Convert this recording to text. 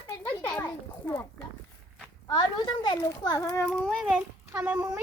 เป็นตั้งแต่1 ขวบแล้ว อ๋อรู้ตั้งแต่1 ขวบทำไมมึงไม่เป็นทำไมมึงไม่